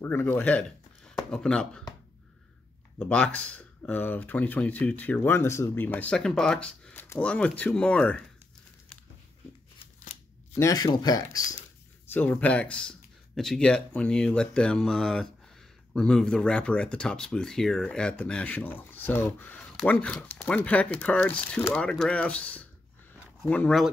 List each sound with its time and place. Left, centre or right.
0.0 s speech: centre
3.0 s speech: centre
10.5 s speech: centre